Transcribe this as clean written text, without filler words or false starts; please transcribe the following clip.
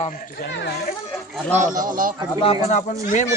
आमचे चॅनल आहे. आता आपण मेन.